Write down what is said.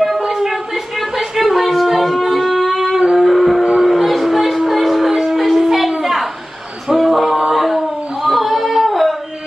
Push through, push through, push through, push, push, push. Push, push, push, push, push. His head is out. His head is out. Oh.